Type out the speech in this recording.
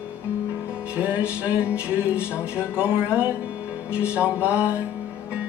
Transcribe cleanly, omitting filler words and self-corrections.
学生去上学，工人去上班。